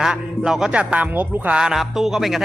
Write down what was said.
ฮะเราก็จัดตามงบลูกค้านะครับ ตู้ก็เป็นกระแท